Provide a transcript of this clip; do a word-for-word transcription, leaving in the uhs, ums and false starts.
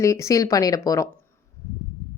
Seal பண்ணிட போகிறோம்.